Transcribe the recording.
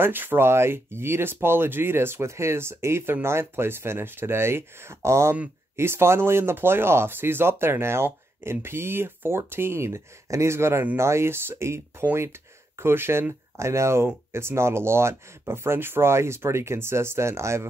French Fry, Yeetus Polygetus, with his 8th or 9th place finish today. He's finally in the playoffs. He's up there now in P14, and he's got a nice 8-point cushion. I know it's not a lot, but French Fry, he's pretty consistent. I have a